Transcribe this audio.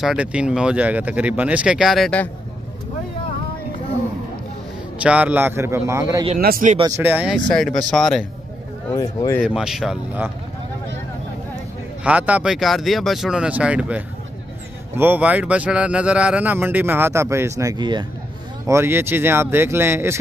3.5 में हो जाएगा तकरीबन। इसके क्या रेट है? 4 लाख रुपए मांग रहा है। ये नस्ली बछड़े आए हैं इस साइड पे सारे। ओए होए माशाल्लाह, हाथा पे कार दिया बछड़ों ने साइड पे। वो वाइट बछड़ा नजर आ रहा है ना मंडी में, हाथा पे इसने की है। और ये चीज़ें आप देख लें। इसके।